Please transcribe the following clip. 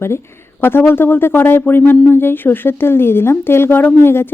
পারে। কথা বলতে বলতে কড়াইয়ে পরিমাণ অনুযায়ী সর্ষের তেল দিয়ে দিলাম। তেল গরম হয়ে গেছে।